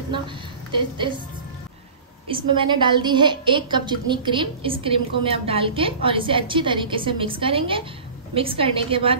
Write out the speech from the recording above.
इतना तेज तेज। इसमें मैंने डाल दी है 1 कप जितनी क्रीम। इस क्रीम को मैं अब डाल के और इसे अच्छी तरीके से मिक्स करेंगे। मिक्स करने के बाद।